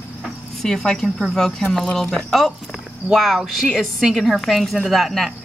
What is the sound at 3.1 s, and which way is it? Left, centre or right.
A woman's voice, centre.